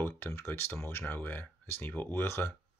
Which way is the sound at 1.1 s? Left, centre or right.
Left.